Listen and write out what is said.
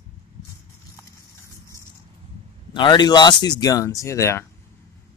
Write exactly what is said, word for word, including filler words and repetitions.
I already lost these guns. Here they are.